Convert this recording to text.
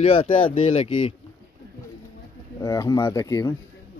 Até a dele aqui. É, arrumada aqui, viu?